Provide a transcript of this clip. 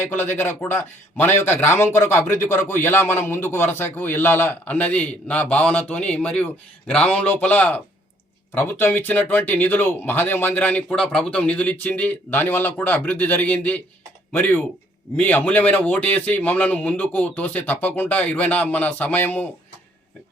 నాయకుల దగ్గర కూడా మన యొక్క గ్రామం కొరకు, అభివృద్ధి కొరకు ఎలా మనం ముందుకు వరుసకు వెళ్ళాలా అన్నది నా భావనతోని, మరియు గ్రామం లోపల ప్రభుత్వం ఇచ్చినటువంటి నిధులు, మహాదేవ మందిరానికి కూడా ప్రభుత్వం నిధులు ఇచ్చింది, దానివల్ల కూడా అభివృద్ధి జరిగింది. మరియు మీ అమూల్యమైన ఓటేసి మమ్మల్ని ముందుకు తోస్తే తప్పకుండా 20 మన సమయము.